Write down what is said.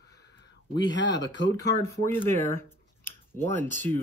We have a code card for you there. 1, 2,